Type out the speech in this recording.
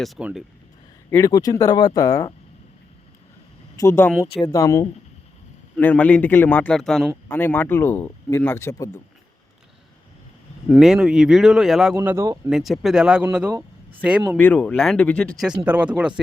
చేసుకోండి. వీడికి వచ్చిన తర్వాత చూద్దాము, చేద్దాము, నేను మళ్ళీ ఇంటికి వెళ్ళి మాట్లాడతాను అనే మాటలు మీరు నాకు చెప్పొద్దు. నేను ఈ వీడియోలో ఎలాగున్నదో, నేను చెప్పేది ఎలాగున్నదో సేమ్ మీరు ల్యాండ్ విజిట్ చేసిన తర్వాత కూడా.